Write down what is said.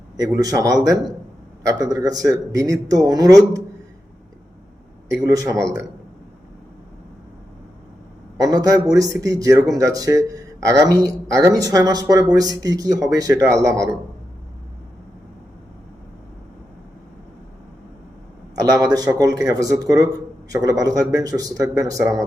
এগুলো সামাল দেন। আপনাদের কাছে বিনীত অনুরোধ, এগুলো সামাল দেন। অন্যথায় পরিস্থিতি যেরকম যাচ্ছে, আগামী 6 মাস পরে পরিস্থিতি কি হবে সেটা আল্লাহ মালুম। আল্লাহ আমাদের সকলকে হেফাজত করুক। সকলে ভালো থাকবেন, সুস্থ থাকবেন। আসসালামু।